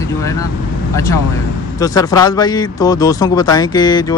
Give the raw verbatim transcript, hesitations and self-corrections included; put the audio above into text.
जो है ना अच्छा होएगा। तो सरफराज भाई, तो दोस्तों को बताएं कि जो।